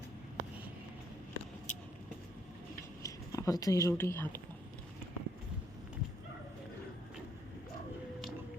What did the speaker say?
আপাতত এই রোডেই হাঁটবো।